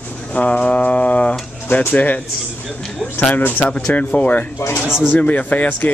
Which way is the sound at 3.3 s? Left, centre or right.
Left.